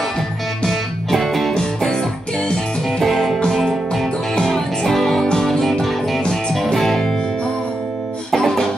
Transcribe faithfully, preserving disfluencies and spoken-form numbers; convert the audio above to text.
'Cause I can feel it on the back of my tongue, on the back of my tongue. Ah, ah.